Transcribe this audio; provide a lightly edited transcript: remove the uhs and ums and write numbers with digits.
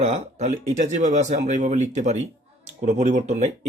তাহলে এটা যেভাবে আছে আমরা এইভাবে লিখতে পারি, কোনো পরিবর্তন নাই।